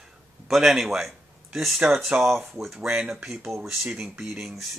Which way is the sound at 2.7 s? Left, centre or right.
Centre.